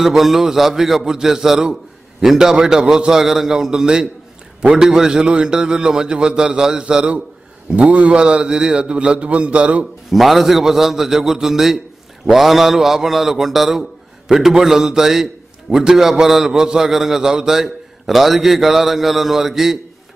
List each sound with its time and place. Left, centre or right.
0.0 s a man's voice: centre
7.7 s a man's voice: right
10.1 s a man's voice: centre